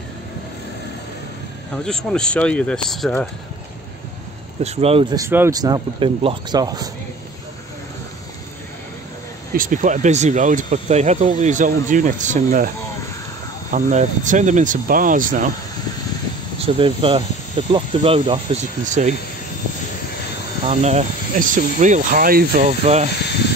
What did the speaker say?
And I just want to show you this road. This road's now been blocked off. It used to be quite a busy road, but they had all these old units in there, and they've turned them into bars now. So they've blocked the road off, as you can see, and it's a real hive of.